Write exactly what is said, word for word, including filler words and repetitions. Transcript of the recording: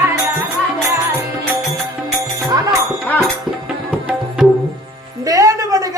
అన్నా, నేను.